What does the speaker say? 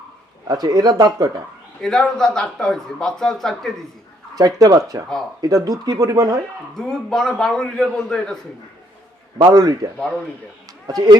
আচ্ছা, এটার দাঁত কয়টা? এটারও দাঁত 8টা হয়েছে, বাচ্চা 4টে দিছি। চারটে বাচ্চা। হ্যাঁ। এটা দুধ কি পরিমাণ হয়? দুধ মানে 12 লিটার পর্যন্ত এটা ছিল। 12 লিটার। 12 লিটার। আচ্ছা, এই।